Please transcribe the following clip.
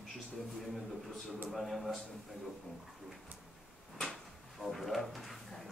Przystępujemy do procedowania następnego punktu obrad.